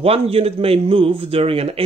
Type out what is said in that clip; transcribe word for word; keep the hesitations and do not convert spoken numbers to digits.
One unit may move during an